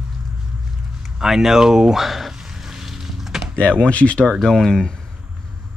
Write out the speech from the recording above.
I know that once you start going